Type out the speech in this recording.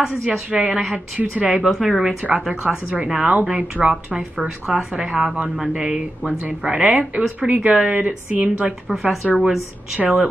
Classes yesterday and I had two today. Both my roommates are at their classes right now, and I dropped my first class that I have on Monday, Wednesday, and Friday. It was pretty good. It seemed like the professor was chill. It